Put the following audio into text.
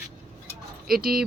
এটি।